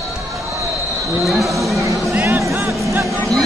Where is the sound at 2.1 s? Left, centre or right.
Right.